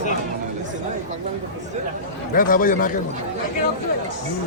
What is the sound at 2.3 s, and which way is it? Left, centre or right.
Speech, left.